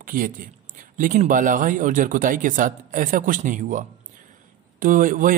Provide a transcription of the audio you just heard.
किए थे। लेकिन बालाघाई और जरकुताई के साथ ऐसा कुछ नहीं हुआ। तो वह।